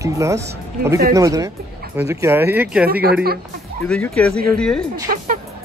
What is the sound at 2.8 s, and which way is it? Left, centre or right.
Speech, right.